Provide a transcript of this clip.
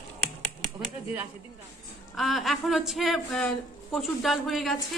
এখন হচ্ছে কচুর ডাল হয়ে গেছে।